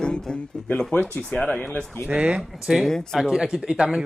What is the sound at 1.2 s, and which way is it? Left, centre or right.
Speech, left.